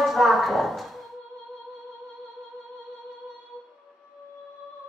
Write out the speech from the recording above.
Vakrrat.